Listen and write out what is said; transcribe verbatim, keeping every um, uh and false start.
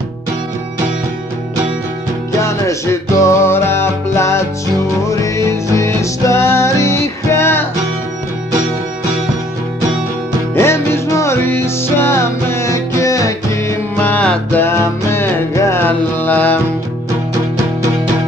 Κι αν εσύ τώρα πλατσουρίζεις τα ρίχα, εμείς γνωρίσαμε και κύματα μεγάλα.